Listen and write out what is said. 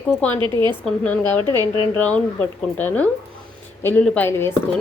ఎక్కువ క్వాంటిటీ వేసుకుంటున్నాను కాబట్టి రెండు రెండు రౌండ్లు పట్టుకుంటాను. వెల్లుల్లిపాయలు వేసుకొని.